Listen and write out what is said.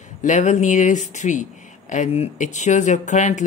Level needed is 3, and it shows your current